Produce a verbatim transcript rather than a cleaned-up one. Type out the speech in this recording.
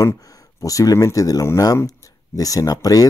Posiblemente de la UNAM, de CENAPRED.